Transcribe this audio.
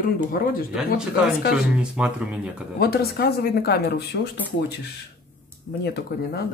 Ерунду городишь. Так вот, Я не читаю ничего, не смотрю, мне некогда. Вот рассказывай на камеру все, что хочешь. Мне только не надо.